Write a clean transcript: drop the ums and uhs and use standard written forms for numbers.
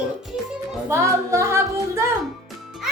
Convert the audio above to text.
Hadi. Vallahi buldum.